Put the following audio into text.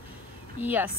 Yes.